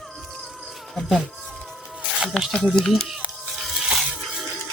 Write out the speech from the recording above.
সাবধান, এই পাশটাতে দেখি।